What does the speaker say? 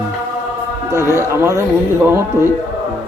তাহলে আমাদের মন্দির হওয়া মাত্রই।